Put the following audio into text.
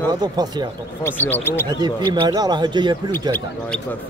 هذو فاسياطو. فاسياطو. هذه femelle راها جاية في الوجاده. الله يبارك.